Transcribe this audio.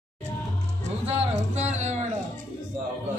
حبدار حبدار جو.